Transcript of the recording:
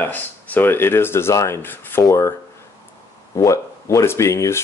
So it is designed for what it's being used.